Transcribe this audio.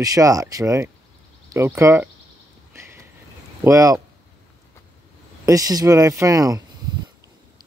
Shocks, right? Go-kart. Well, this is what I found.